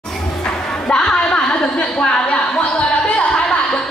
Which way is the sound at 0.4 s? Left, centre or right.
Centre.